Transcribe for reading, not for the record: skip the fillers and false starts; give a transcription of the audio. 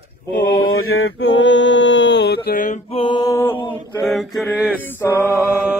Pođi putem, putem Krista.